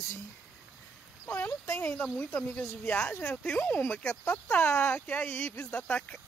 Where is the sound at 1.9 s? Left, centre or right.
Centre.